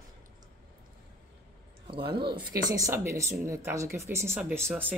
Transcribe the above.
Agora eu fiquei sem saber, nesse caso aqui eu fiquei sem saber se eu acertei.